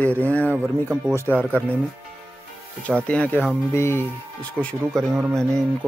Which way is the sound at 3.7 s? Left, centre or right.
Left.